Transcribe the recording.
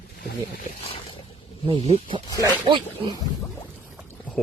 ตรงนี้อาจจะ ไม่ลึกเท่าไหร่โอ้ย โอ้โห